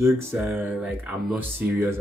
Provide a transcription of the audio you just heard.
Jokes are like I'm not serious.